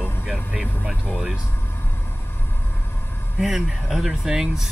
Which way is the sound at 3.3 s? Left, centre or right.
Centre.